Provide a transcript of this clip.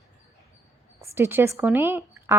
Stitch చేసుకొని.